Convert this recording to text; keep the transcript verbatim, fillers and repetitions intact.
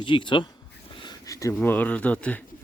Dzik, co? Ty mordo, ty.